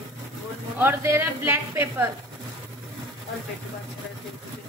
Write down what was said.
और दे रहे black pepper. অল্প একটু বাচ্চারা।